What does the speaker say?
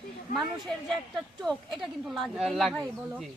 মানুষের যে একটা চোখ, এটা কিন্তু লাগে, তাই না ভাই বলো? জি।